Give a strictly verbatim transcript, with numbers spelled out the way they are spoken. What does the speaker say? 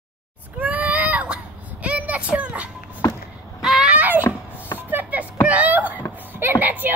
Screw in the tuna. I put the screw in the tuna.